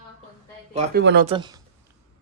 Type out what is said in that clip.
Coffee बनव चल.